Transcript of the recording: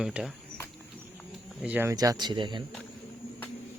এটা এই যে আমি যাচ্ছি দেখেন।